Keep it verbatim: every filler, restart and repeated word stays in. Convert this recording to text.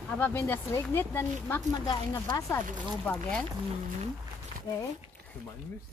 Aber wenn das regnet, dann macht man da eine Wasser drüber, gell? Mhm. Okay. Für meinen müsste.